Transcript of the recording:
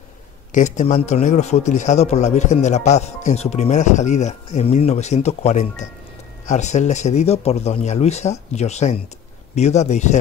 Que este manto negro fue utilizado por la Virgen de la Paz en su primera salida en 1940, al serle cedido por doña Luisa Llosent, viuda de.